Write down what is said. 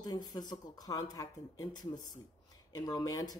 Physical contact and intimacy in romantic